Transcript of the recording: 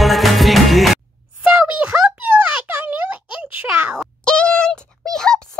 So we hope you like our new intro. And we hope